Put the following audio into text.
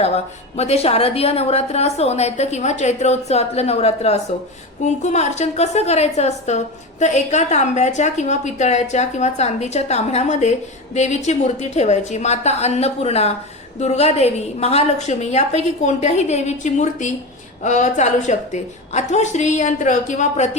करावा. मग ते शारदीय नवरात्र असो नाहीतर किंवा चैत्र उत्सवातलं नवरात्र असो. कुंकुमार्चन कसं करायचं असतं, तर एका तांब्याच्या किंवा पितळ्याच्या किंवा चांदीच्या तांबड्यामध्ये देवीची मूर्ती ठेवायची. माता अन्नपूर्णा, दुर्गा देवी, महालक्ष्मी यापैकी कोणत्याही देवीची मूर्ती चालू शकते, अथवा श्रीयंत्र किंवा